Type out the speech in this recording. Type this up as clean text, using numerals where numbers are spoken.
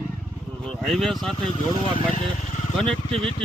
Highway સાથે જોડવા માટે કનેક્ટિવિટી.